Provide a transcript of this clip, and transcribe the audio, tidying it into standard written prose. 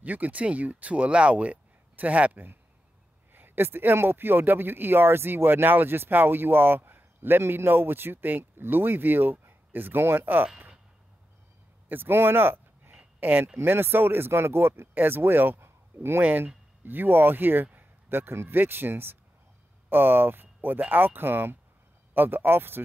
You continue to allow it to happen. It's the MOPOWERZ, where knowledge is power, you all. Let me know what you think. Louisville is going up. It's going up. And Minnesota is going to go up as well when you all hear the convictions of, or the outcome of the officers.